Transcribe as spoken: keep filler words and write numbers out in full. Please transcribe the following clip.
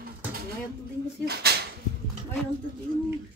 Ngayon to din siya. Ngayon to din.